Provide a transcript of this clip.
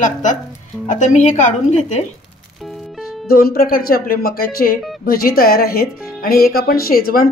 लागतात. आता मी हे काढून घेते. दोन प्रकारचे आपले मकाचे भजी तयार आहेत आणि एक आपण शेजवान.